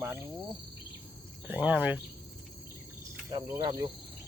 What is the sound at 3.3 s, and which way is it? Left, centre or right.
Cricket, centre.